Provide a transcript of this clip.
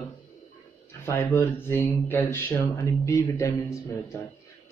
Fibre, zinc, calcium आणि B vitamins मिळतात.